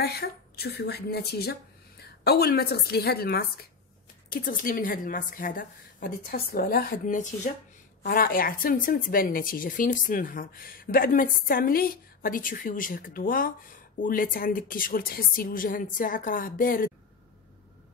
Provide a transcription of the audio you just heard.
رايحة تشوفي واحد النتيجة. أول ما تغسلي هذا الماسك، كي تغسلي من هذا الماسك هذا غادي تحصلوا على واحد النتيجة رائعة، تم تبان النتيجة في نفس النهار. بعد ما تستعمليه غادي تشوفي وجهك ضوا، ولات عندك كي شغل تحسي الوجه نتاعك راه بارد.